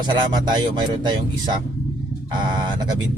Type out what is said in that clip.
Salamat tayo, mayroon tayong isa nakabinti.